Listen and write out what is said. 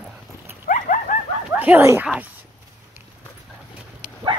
Killy, hush.